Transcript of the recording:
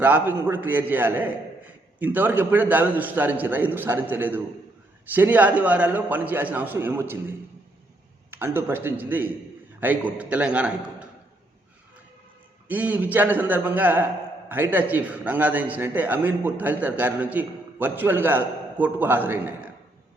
ట్రాఫిక్ని కూడా క్లియర్ చేయాలి. ఇంతవరకు ఎప్పుడైనా దాని మీద దృష్టి సారించారా? ఎందుకు సారించలేదు? శని ఆదివారాల్లో పని చేయాల్సిన అవసరం ఏమొచ్చింది అంటూ ప్రశ్నించింది high court, Telangana high court. ఈ విచారణ సందర్భంగా హైడ్రా చీఫ్ రంగనాథ్ ఏం చేసిందంటే అమీన్పూర్ తహసీల్దార్ కార్యాలయం నుంచి వర్చువల్గా కోర్టుకు హాజరైంది ఆయన.